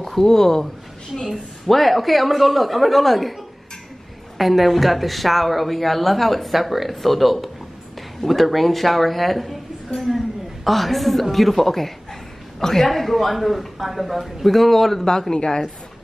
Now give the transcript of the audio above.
Cool. Shanice. What? Okay, I'm gonna go look. I'm gonna go look. And then we got the shower over here. I love how it's separate. It's so dope. With the rain shower head. What's going on here? Oh, this is beautiful. Okay. Okay. We gotta go on the balcony. We're gonna go to the balcony, guys.